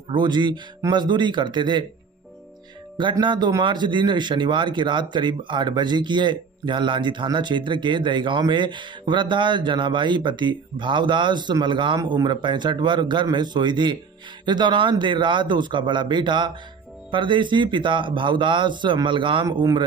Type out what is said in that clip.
रोजी मजदूरी करते थे। घटना 2 मार्च दिन शनिवार की रात करीब 8 बजे की है, जहां लांजी थाना क्षेत्र के दहीगांव में वृद्धा जनाबाई पति भावदास मलगाम उम्र 65 वर्ष घर में सोई थी। इस दौरान देर रात उसका बड़ा बेटा परदेसी पिता भावदास मलगाम उम्र